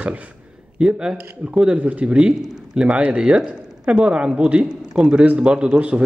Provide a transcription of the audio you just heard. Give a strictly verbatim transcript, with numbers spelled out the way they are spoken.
الخلف. يبقى ال caudal vertebrae اللي معايا ديت عبارة عن body compressed برضو dorso.